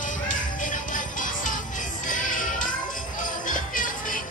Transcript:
In a one-horse open sleigh. O'er the fields we